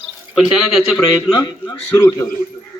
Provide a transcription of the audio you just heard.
पण त्याने त्याचे प्रयत्न सुरू ठेवले.